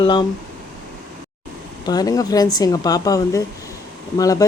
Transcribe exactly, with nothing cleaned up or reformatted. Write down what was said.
பாருங்கள் ஃப்ரெண்ட்ஸ், எங்கள் பாப்பா வந்து மழை.